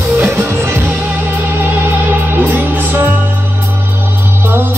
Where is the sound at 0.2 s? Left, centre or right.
Right.